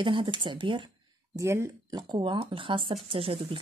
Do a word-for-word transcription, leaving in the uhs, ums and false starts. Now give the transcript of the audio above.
إذا هذا التعبير ديال القوة الخاصة بالتجاذب.